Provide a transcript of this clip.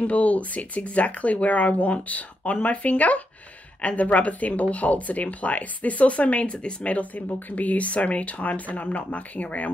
Thimble sits exactly where I want on my finger, and the rubber thimble holds it in place. This also means that this metal thimble can be used so many times and I'm not mucking around.